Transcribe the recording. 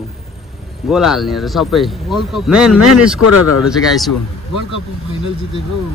गोल हाल्नेहरू सबै मेन स्कोररहरू चाहिँ guys. World कपको final जितेको।